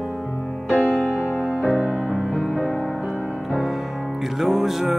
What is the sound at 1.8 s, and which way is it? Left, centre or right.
Music, right.